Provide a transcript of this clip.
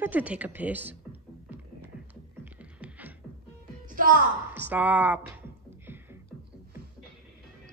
About to take a piss. Stop. Stop.